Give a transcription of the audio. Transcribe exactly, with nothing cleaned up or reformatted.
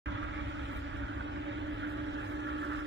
(no speech)